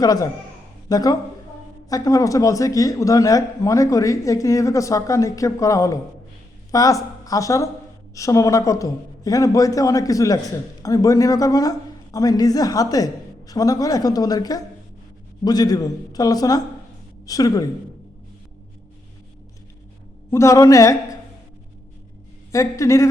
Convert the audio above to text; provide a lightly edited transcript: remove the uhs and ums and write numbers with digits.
করা যাক। দেখো, এক নম্বর প্রশ্ন বলছে কি, উদাহরণ এক, মনে করি একটি নিরপেক্ষ ছক্কা নিক্ষেপ করা হলো, 5 আসার সম্ভাবনা কত? এখানে বইতে অনেক কিছু লেখছে, আমি বই নির্ণয় করবো না, আমি নিজে হাতে সমাধান করে এখন তোমাদেরকে বুঝিয়ে দিব। চল আলোচনা শুরু করি। উদাহরণ এক, একটি নিরপেক্ষ